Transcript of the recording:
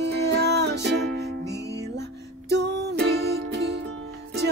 আশা নীলা তুমি কি?